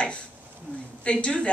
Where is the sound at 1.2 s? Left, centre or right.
Left.